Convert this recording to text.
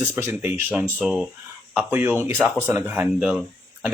Presentation. So, ako yung isa ako sa nag-handle. And